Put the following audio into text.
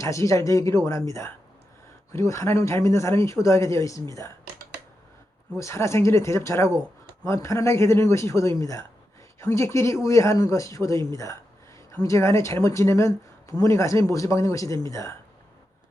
자식이 잘 되기를 원합니다. 그리고 하나님을 잘 믿는 사람이 효도하게 되어 있습니다. 그리고 살아생전에 대접 잘하고 마음 편안하게 해드리는 것이 효도입니다. 형제끼리 우애하는 것이 효도입니다. 형제간에 잘못 지내면 부모님 가슴에 못을 박는 것이 됩니다.